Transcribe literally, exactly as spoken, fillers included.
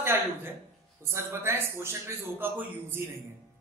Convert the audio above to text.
क्या यूज है? तो सच बताएं, इस क्वेश्चन में इस ओ का कोई यूज ही नहीं है।